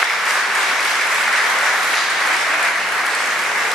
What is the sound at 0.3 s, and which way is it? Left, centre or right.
Applause, centre.